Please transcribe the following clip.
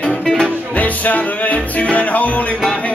They shot the to and holding my hand.